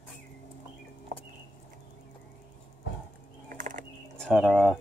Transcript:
Ta-da.